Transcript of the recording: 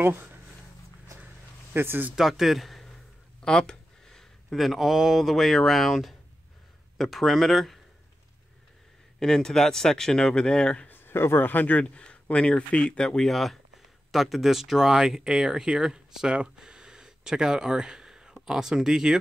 This is ducted up and then all the way around the perimeter and into that section over there, over 100 linear feet that we ducted this dry air here. So check out our awesome dehu.